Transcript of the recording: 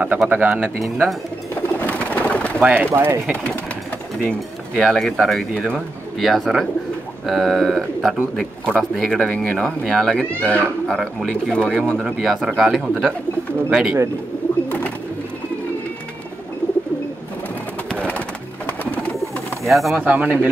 අතපත ගන්න නැති හින්දා බයයි. බයයි. ඉතින් එයාලගෙත් අර විදිහටම පියාසර තටු කොටස් දෙකකට වෙන් වෙනවා. මෙයාලගෙත් අර මුලින් කිව්වා වගේම හොඳට පියාසර කාලේ හොඳට වැඩි. එයා තමයි සාමාන්‍යයෙන්.